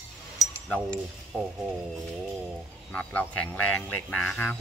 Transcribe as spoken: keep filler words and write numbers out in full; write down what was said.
เราโอ้โหน็อตเราแข็งแรงเหล็กหนาห้า